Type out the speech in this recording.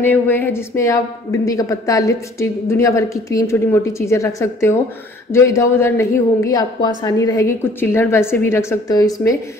बने हुए हैं जिसमें आप बिंदी का पत्ता, लिपस्टिक, दुनिया भर की क्रीम, छोटी मोटी चीज़ें रख सकते हो जो इधर उधर नहीं होंगी, आपको आसानी रहेगी। कुछ चिल्लड़ वैसे भी रख सकते हो इसमें।